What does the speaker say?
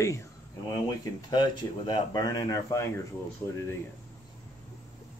And when we can touch it without burning our fingers, we'll put it in.